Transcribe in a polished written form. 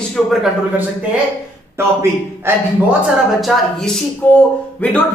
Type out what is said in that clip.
इसके ऊपर कंट्रोल कर सकते हैं? टॉपिक। एंड बहुत सारा बच्चा इसी को we don't.